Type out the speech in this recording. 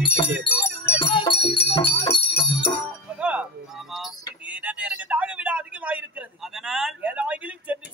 திடீரென்று எனக்கு தாக விட அதிகமாயிருக்கிறது. அதனால் ஏதாகிலும் சென்று.